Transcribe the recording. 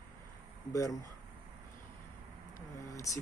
Берм. Ці.